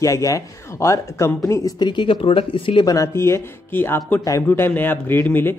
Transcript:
किया गया है। और कंपनी इस तरीके के प्रोडक्ट इसीलिए बनाती है कि आपको time to time नया अपग्रेड मिले।